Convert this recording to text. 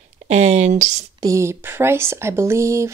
And the price, I believe,